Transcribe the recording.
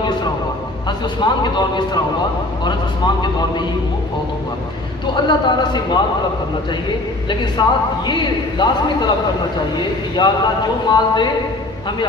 में इस तरह हुआ, हज़रत उस्मान के दौर में इस तरह हुआ और हज़रत उस्मान के दौर में ही वो फौत हुआ। तो अल्लाह ताला से माल तलब करना चाहिए, लेकिन साथ ये लाज़मी तलब करना चाहिए कि या अल्लाह जो माल दे हमें।